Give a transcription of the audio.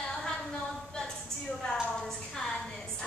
I don't know what to do about all this kindness.